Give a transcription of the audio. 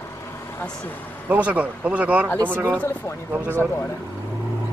Assim. Vamos agora, vamos agora, vamos Ale, segura o agora. Telefone. Vamos agora.